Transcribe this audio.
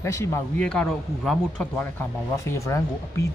လက်ရှိမှာ Real ကတော့အခု Ramos ထွက်သွားတဲ့အခါမှာ Rafael Varane ကိုအပြီး